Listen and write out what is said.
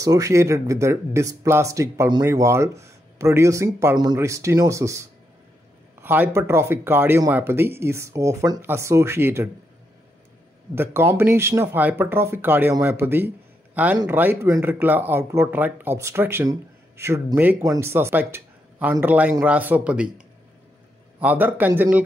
Associated with the dysplastic pulmonary valve producing pulmonary stenosis. Hypertrophic cardiomyopathy is often associated. The combination of hypertrophic cardiomyopathy and right ventricular outflow tract obstruction should make one suspect underlying rasopathy. Other congenital